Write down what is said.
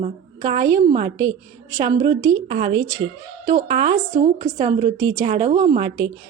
કાયમ માટે સમૃદ્ધિ આવે છે. તો આ સુખ સમૃદ્ધિ જાળવવા માટે.